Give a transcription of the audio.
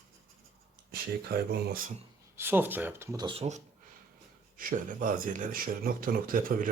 Şey kaybolmasın. Soft'la yaptım. Bu da soft. Şöyle bazı yerlere şöyle nokta nokta yapabiliyorum.